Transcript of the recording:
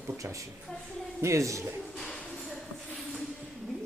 Po czasie. Nie jest źle.